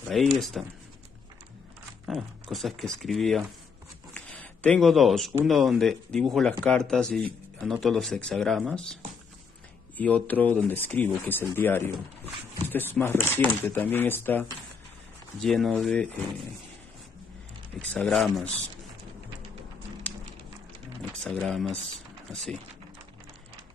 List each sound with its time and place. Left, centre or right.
0.1 s speech: centre
2.0 s speech: centre
9.9 s speech: centre
15.4 s speech: centre
17.9 s speech: centre
21.2 s speech: centre